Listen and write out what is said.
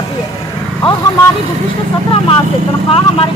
है और हमारी गुज़िश्ता 17 माह से तनख्वाह हमारी।